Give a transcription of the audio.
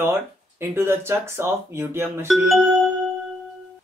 Rod into the chucks of UTM machine.